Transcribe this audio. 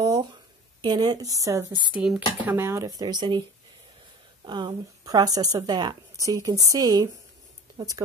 Hole in it so the steam can come out if there's any process of that. So you can see what's going.